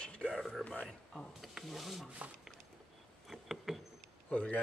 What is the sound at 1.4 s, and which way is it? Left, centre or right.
Speech, centre.